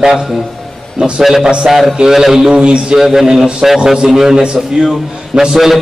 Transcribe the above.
No suele pasar que Ella y Louis lleven en los ojos the nearness of you. No suele.